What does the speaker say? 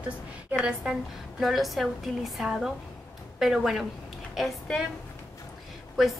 Que restan no los he utilizado, pero bueno, este pues.